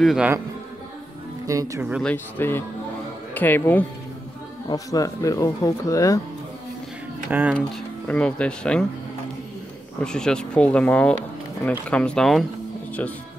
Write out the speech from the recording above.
Do that, you need to release the cable off that little hook there and remove this thing, which you just pull them out and it comes down. It's just